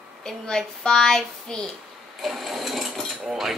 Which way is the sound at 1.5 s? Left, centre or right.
Left.